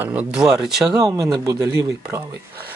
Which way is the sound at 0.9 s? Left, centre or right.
Right.